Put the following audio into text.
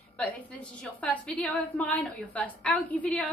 But if this is your first video of mine or your first algae video